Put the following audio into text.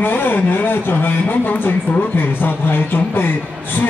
外一樣嘢咧，就係香港政府其實係準備輸。